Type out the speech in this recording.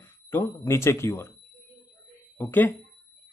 तो नीचे की ओर, ओके।